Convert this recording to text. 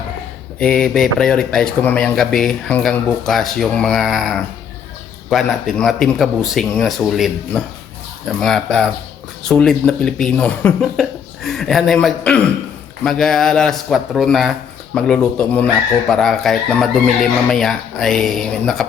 Eh, prioritize ko mamayang gabi hanggang bukas yung mga kuha natin, mga team kabusing na sulit, no? Yung mga sulit na Pilipino. Ayan ay mag alas 4 na, magluluto muna ako para kahit na madumili mamaya ay naka.